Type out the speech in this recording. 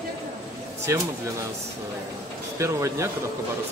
Тема для нас с первого дня, когда в Хабаровск.